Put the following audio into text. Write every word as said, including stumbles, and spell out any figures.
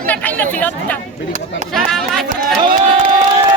টাইনা।